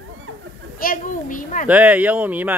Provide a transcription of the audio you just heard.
烟雾弥漫。对，烟雾弥漫。